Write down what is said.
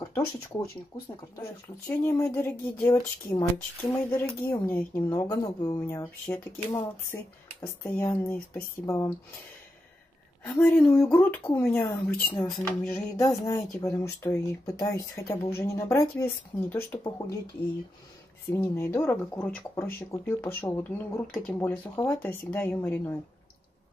Картошечку, очень вкусная картошечка. Включение, мои дорогие девочки и мальчики, мои дорогие. У меня их немного, но вы у меня вообще такие молодцы, постоянные. Спасибо вам. Мариную грудку у меня обычно в основном же еда, знаете, потому что и пытаюсь хотя бы уже не набрать вес, не то что похудеть, и свинина и дорого, курочку проще купил, пошел. Вот, ну, грудка тем более суховатая, всегда ее мариную.